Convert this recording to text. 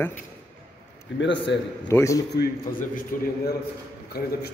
Primeira série. Dois. Quando eu fui fazer a vistoria nela, o cara da